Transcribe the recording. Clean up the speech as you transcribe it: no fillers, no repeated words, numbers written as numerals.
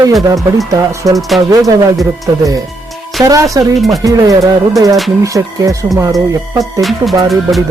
ಹೃದಯದ ಬಡಿತ ಸ್ವಲ್ಪ ವೇಗವಾಗಿರುತ್ತದೆ. ಸರಾಸರಿ ಮಹಿಳೆಯರ ಹೃದಯ ನಿಮಿಷಕ್ಕೆ ಸುಮಾರು 78 ಬಾರಿ.